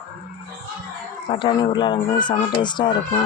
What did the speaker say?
பட்டாணி உருளைக்கிழங்கு செம்ம டேஸ்ட்டாக இருக்கும்.